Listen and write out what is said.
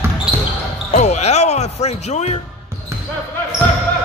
Oh, L on Frank Jr.?